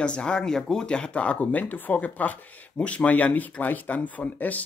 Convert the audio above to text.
Ja sagen, ja gut, der hat da Argumente vorgebracht, muss man ja nicht gleich dann von essen.